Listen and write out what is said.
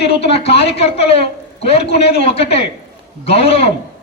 తిరుగుతున్న కార్యకర్తలు కోరుకునేది ఒకటే, గౌరవం.